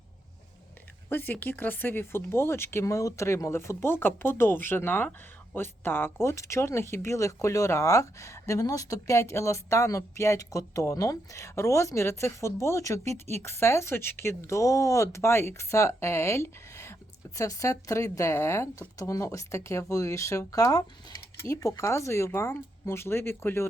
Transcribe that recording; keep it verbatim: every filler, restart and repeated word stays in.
Ось які красиві футболочки ми отримали. Футболка подовжена, ось так от, в чорних і білих кольорах, дев'яносто п'ять еластану, п'ять котону. Розміри цих футболочок від ікс ес до два ікс ель. Це все три де, тобто воно ось таке вишивка. І показую вам можливі кольори.